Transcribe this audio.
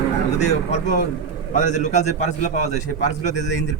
যদি অল্প বাজারে যে লোকাল যে পার্টসগুলো পাওয়া যায় সেই পার্টসগুলো দিয়ে যদি ইঞ্জিন।